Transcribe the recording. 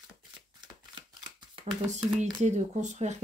Impossibilité de construire.